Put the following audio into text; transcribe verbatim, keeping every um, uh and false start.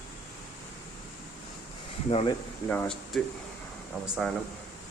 ഇതാണ് ലാസ്റ്റ് അവസാനം.